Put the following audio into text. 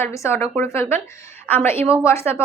সার্ভিসে অর্ডার করে ফেলবেন। আমরা ইমো হোয়াটসঅ্যাপে।